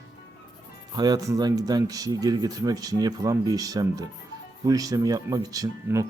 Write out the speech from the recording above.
Hayatınızdan giden kişiyi geri getirmek için yapılan bir işlemdir. Bu işlemi yapmak için not